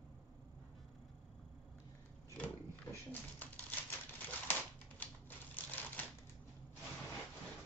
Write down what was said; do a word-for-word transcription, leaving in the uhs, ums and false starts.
Joey Fisher.